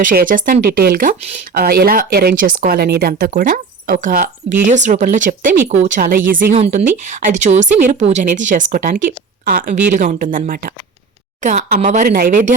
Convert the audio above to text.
Share చేస్తాను డీటెయిల్గా ఎలా అరేంజ్ చేసుకోవాలనేది అంతా కూడా ఒక వీడియోస్ రూపంలో చెప్తే మీకు చాలా ఈజీగా ఉంటుంది. అది చూసి మీరు పూజ అనేది చేసుకోవటానికి వీలుగా ఉంటుందన్నమాట. ఇంకా అమ్మవారి నైవేద్య.